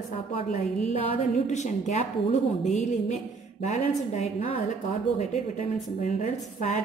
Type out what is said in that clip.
சாப்பாடில் இல்லாத nutrition gap உழுகும் டெய்லியுமே. Balanced டயட்னா அதில் carbohydrate, vitamins, minerals, fat.